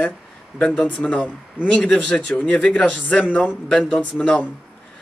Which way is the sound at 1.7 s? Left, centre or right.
Centre.